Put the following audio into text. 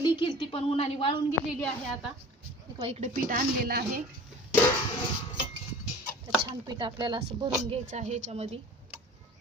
केली ती पण उन्हाने वाळून गेलेली आहे. आता इकडे पीठ आणलेलं आहे. तर छान पीठ आपल्याला असं भरून घ्यायचं आहे याच्यामध्ये.